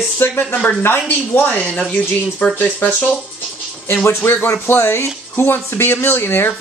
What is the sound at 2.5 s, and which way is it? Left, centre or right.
Speech, left.